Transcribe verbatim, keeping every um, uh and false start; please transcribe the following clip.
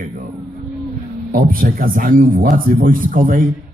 O przekazaniu władzy wojskowej.